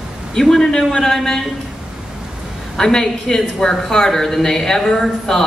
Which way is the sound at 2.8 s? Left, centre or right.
Centre.